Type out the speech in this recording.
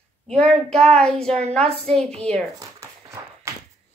Your guys are not safe here.